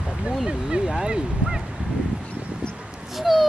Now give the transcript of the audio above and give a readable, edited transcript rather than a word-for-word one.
Tak boleh, air.